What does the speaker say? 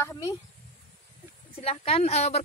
Fahmi, silahkan.